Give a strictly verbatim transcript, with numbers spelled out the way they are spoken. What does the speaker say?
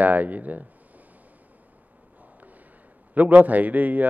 Vậy đó. Lúc đó thầy đi.